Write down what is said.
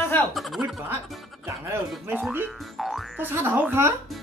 চাও। ওই বা, ডাঙারে লোক নাই চলি। তই চাহ দাও খা।